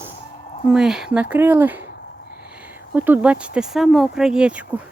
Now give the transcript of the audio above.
Ми накрили. Отут, бачите, з самого краєчку.